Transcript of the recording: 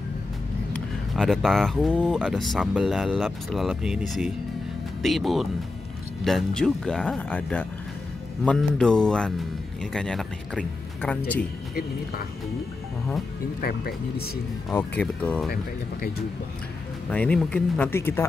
Ada tahu, ada sambal lalap, lalapnya ini sih timun, dan juga ada mendoan. Ini kayaknya enak nih, kering, crunchy. Jadi, mungkin ini tahu, ini tempenya di sini. Oke, betul. Tempenya pakai jubah. Nah, ini mungkin nanti kita